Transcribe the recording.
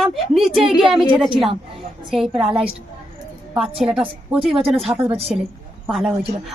নিচে গিয়ে আমি ছেড়েছিলাম। সেই প্যারালাইজড ছেলেটা 25 বছর না 27 বছর ছেলে ভালো হয়েছিল।